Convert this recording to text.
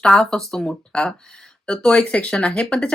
Staff असतो मोठा, तर तो एक सेक्शन आहे. पण त्याच्या